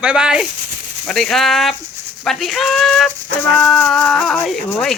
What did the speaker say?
บ๊ายบาย สวัสดีครับ สวัสดีครับ บ๊ายบาย โอ้ย